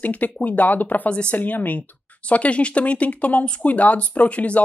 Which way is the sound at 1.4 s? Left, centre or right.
Left.